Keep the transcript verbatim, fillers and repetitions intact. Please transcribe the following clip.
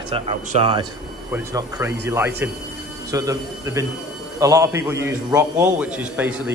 Outside when it's not crazy lighting. So they've been a lot of people use rock wool, which is basically